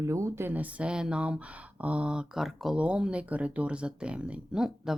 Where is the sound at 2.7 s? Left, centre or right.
Centre.